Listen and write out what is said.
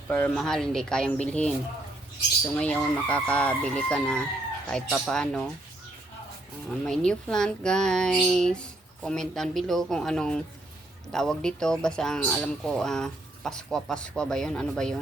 Super mahal, hindi kayang bilhin. So ngayon, makakabili ka na kahit papaano. May new plant, guys. Comment down below kung anong tawag dito. Basta ang alam ko, Paskwa-Paskwa ba yun? Ano ba yun?